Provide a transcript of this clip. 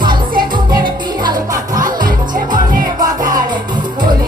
সেগুনের পিহাল পাতা লাগছে বনে বাদারে।